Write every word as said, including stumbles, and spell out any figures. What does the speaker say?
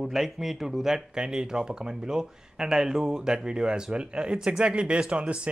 Would like me to do that, kindly drop a comment below and I'll do that video as well. Uh, it's exactly based on this same.